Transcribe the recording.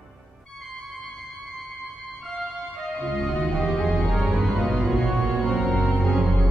(no speech)